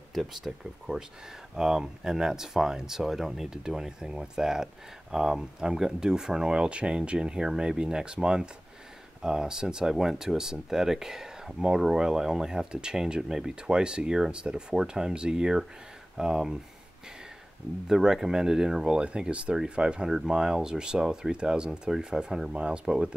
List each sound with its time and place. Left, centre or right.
0.1 s speech: centre
17.8 s speech: centre